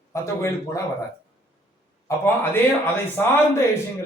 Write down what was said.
மற்ற கோயிலுக்கு போனால் வராது. அப்போ அதை சார்ந்த விஷயங்கள்.